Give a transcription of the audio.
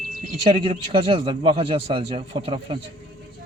Bir İçeri girip çıkacağız da bir bakacağız sadece fotoğraftan.